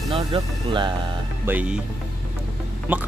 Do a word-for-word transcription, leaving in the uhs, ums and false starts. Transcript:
Nó rất là bị mất.